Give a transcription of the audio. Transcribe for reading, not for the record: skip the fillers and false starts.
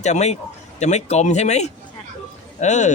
จะไม่กลมใช่ไหม เออ